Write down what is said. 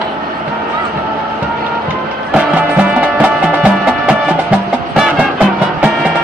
(no speech)